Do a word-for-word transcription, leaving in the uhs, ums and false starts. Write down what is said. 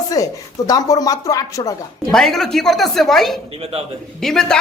আছে, তো দাম পড়বে মাত্র আটশো টাকা। ভাই, এগুলো কি করতেছে ভাই? ডিমে দাও দে। ডিমে।